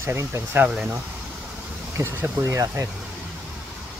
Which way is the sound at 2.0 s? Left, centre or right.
Right.